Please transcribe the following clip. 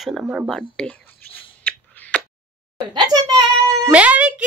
আমার birthday. Mary.